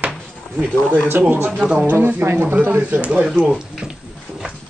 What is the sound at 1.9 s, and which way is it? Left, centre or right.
Speech, right.